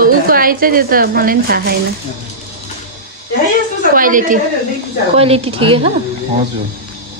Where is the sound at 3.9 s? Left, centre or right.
Right.